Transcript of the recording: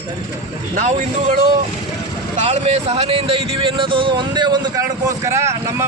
ನಾವು ಹಿಂದೂಗಳು ತಾಳ್ಮೆ ಸಹನೆಯಿಂದ ಇದ್ದೀವಿ ಅನ್ನೋದು ಒಂದೇ ಒಂದು ಕಾರಣಕ್ಕೋಸ್ಕರ ನಮ್ಮ.